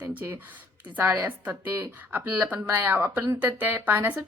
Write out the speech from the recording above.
त्यांचे ते चाळे असतात, ते आपल्याला पण नाही, आपण तर ते पाहण्यासाठी.